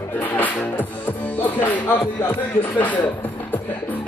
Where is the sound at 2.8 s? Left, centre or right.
Left.